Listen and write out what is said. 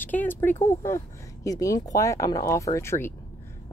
Can's pretty cool, huh? He's being quiet. I'm going to offer a treat.